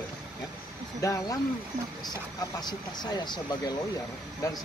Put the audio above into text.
Ya. Dalam kapasitas saya sebagai lawyer dan